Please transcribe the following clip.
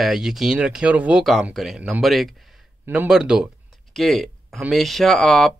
यकीन रखें और वो काम करें, नंबर एक। नंबर दो कि हमेशा आप।